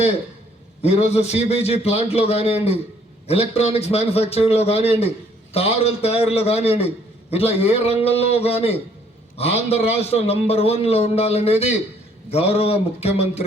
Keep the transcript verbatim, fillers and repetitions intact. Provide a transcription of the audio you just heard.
ఈరోజు సిబీజీ ప్లాంట్లో కానివ్వండి, ఎలక్ట్రానిక్స్ మ్యానుఫ్యాక్చరింగ్లో కానివ్వండి, కారుల తయారీలో కానివ్వండి, ఇట్లా ఏ రంగంలో కానీ ఆంధ్ర రాష్ట్రం నంబర్ వన్లో ఉండాలనేది గౌరవ ముఖ్యమంత్రి.